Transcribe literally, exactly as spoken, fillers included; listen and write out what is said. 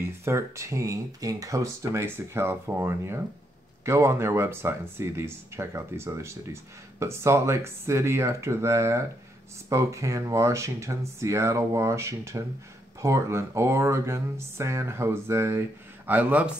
thirteenth in Costa Mesa, California. Go on their website and see these, check out these other cities. But Salt Lake City after that, Spokane, Washington, Seattle, Washington, Portland, Oregon, San Jose. I love